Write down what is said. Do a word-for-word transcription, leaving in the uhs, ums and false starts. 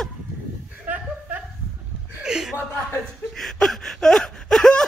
ما طاحت.